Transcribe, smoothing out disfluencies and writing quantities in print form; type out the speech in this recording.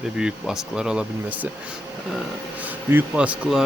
Ve büyük baskılar alabilmesi. Büyük baskılar.